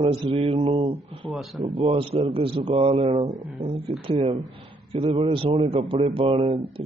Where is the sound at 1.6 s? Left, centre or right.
Right.